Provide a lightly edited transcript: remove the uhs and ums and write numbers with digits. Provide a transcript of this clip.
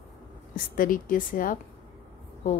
इस तरीके से आप।